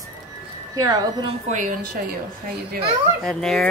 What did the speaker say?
Here, I'll open them for you and show you how you do it. And there.